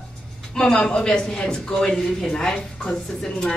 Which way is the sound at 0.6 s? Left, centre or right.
Centre.